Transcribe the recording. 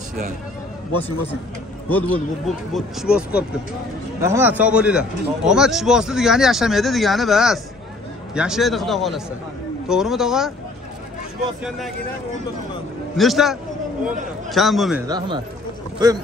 Bosing, bosing. Bo'ldi, bo'ldi, bu tish bosib qolibdi. Rahmat, sog' bo'linglar. Omad tish bosdi degani yashamaydi degani bas. Yashaydi xudo xolasa. To'g'rimi, tog'a? Tish bosgandan keyin ham 10 ta qiladi. Nechta? 10 ta. Kam bo'lmaydi, rahmat.